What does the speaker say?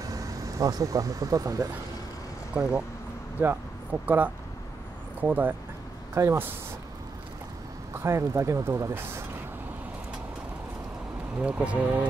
あ、そっか、もうこれだったんで、こっから行こう。じゃあ、こっから高田へ帰ります。帰るだけの動画です。ようこそ。